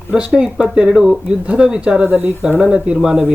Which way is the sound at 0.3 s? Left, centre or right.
Centre.